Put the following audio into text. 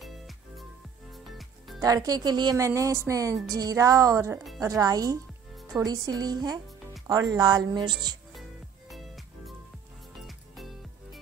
तड़के के लिए मैंने इसमें जीरा और राई थोड़ी सी ली है और लाल मिर्च।